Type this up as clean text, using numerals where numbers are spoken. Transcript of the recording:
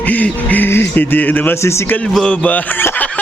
Hindi na masisikal ba?